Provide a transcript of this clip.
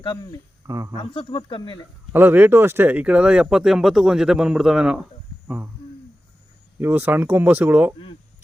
ಕಮ್ಮಿ. ಹಾಂ ಹಾಂ ನಮ್ಮ ಸುತ್ತಮುತ್ತ ಕಮ್ಮಿನೇ. ಅಲ್ಲ, ರೇಟು ಅಷ್ಟೇ. ಈ ಕಡೆ ಎಲ್ಲ 70-80ಕ್ಕೆ ಒಂದು ಜೊತೆ ಬಂದ್ಬಿಡ್ತಾವೇನೋ. ಹಾಂ. ಇವು ಸಣ್ಣ ಕೊಂಬಸುಗಳು.